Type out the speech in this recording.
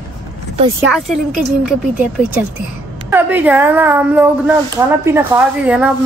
बस यहाँ से लिमके झिमके पीते हैं, फिर चलते हैं। अभी जो है ना हम लोग ना खाना पीना खा के जो है ना।